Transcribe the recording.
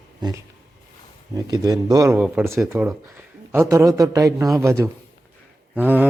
મેં કીધું એને દોરવો પડશે થોડો. અવતર અવતર ટાઈટનો આ બાજુ. હા.